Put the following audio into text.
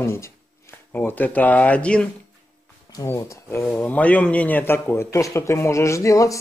Вот, это А1. Вот. Мое мнение такое. То, что ты можешь сделать.